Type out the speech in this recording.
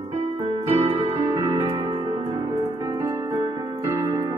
(no speech)